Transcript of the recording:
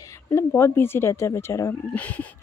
मतलब बहुत बिजी रहता है बेचारा।